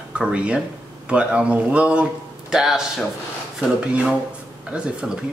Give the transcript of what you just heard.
Korean, but I'm a little dash of Filipino. I didn't say Filipino.